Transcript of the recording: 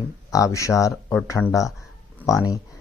आबशार और ठंडा पानी।